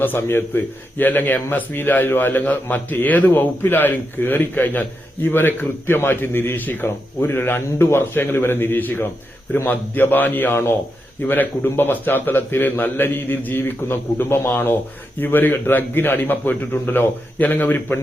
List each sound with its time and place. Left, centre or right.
0.2 s a man's voice: left